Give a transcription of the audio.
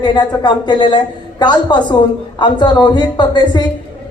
देण्याचं काम केलेलं आहे. कालपासून आमचा रोहित परदेशी.